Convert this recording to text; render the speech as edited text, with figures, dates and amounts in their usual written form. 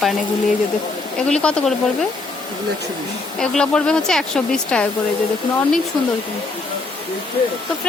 পারেন এগুলি। এই যে দেখুন, এগুলি কত করে পড়বে? এগুলো পড়বে হচ্ছে 120 টাকা করে। যে দেখুন, অনেক সুন্দর কিন্তু। তো।